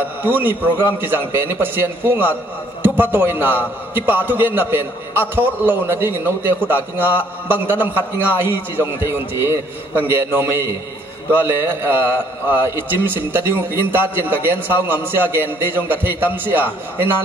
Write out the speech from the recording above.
Tuni program kizang pen hi Pasian kung a thupha tawina, kipahthu genna pen a thawt louhna dingin noute khut a kinga, bangtan ham khat kinga hi chih zong thei un chih ka gen nuam hi. Tua leh, i chim sim ta ding uh ka gingta chi'n ka gen sau ngam sia, gen dei zong ka thei tam sia. Himahleh